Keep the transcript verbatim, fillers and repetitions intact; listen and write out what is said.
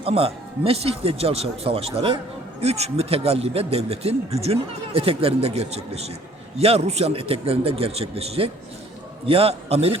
Ama Mesih Deccal savaşları üç mütegallibe devletin, gücün eteklerinde gerçekleşecek. Ya Rusya'nın eteklerinde gerçekleşecek, ya Amerika.